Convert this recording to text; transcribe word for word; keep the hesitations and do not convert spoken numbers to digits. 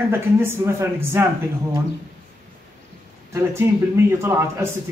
عندك النسبة مثلا example هون ثلاثين بالمية طلعت acetic.